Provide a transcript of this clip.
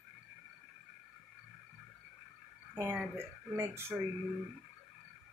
And make sure you